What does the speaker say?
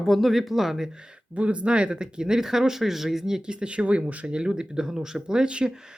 Або нові плани будуть, знаєте, такі, не від хорошої житті, якісь наче вимушені. Люди, підогнувши плечі.